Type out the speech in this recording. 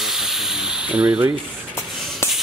And release.